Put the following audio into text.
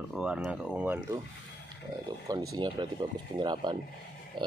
Warna keunguan tuh, itu kondisinya berarti bagus penyerapan.